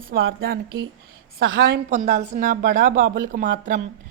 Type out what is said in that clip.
స్వార్థానికి సహాయం పొందాల్సిన బడాబాబులకు మాత్రం.